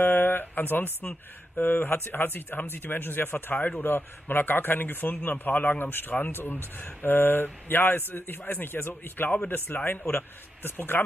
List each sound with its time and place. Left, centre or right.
0.0 s speech: left
9.7 s a man's voice: left
10.1 s speech: left